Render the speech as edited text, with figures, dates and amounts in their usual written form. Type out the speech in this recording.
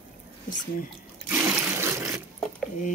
इसमें।